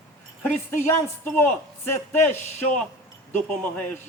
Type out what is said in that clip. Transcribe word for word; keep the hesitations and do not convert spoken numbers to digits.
Християнство — це те, що допомагає жити.